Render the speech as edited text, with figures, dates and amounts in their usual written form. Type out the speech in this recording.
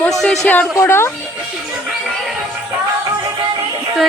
অবশ্যই শেয়ার করো। তো।